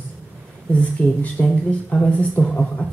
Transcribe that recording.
Es ist gegenständlich, aber es ist doch auch